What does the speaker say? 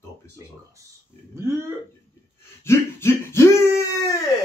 Dope. Link us. Yeah.